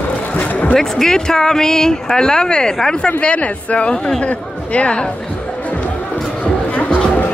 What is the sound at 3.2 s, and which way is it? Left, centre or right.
Speech, left.